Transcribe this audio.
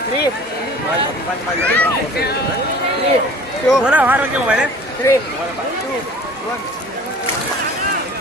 3 2 बोला वहाँ रख के मोबाइल है। 3 2 1।